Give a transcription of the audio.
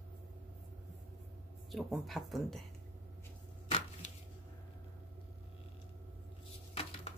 조금 바쁜데.